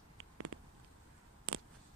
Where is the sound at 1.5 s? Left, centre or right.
Right.